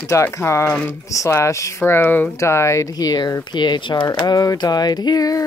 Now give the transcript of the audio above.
.com/phro dyed here, PHRO dyed here.